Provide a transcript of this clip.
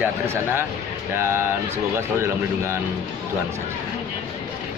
Di sana dan semoga selalu dalam lindungan Tuhan saja.